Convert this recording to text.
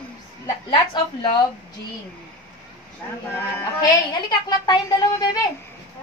Lots of love, Jing. Salamat. Okay, halika, clap tayong dalawa, bebe.